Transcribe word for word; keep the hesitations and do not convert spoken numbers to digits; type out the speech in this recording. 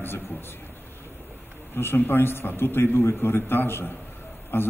Egzekucję. Proszę Państwa, tutaj były korytarze, a